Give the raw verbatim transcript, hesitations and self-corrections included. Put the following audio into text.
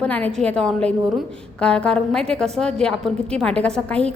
पण आणायची आता ऑनलाईनवरून, का कारण माहिती आहे कसं, जे आपण किती भांडे कसं काही.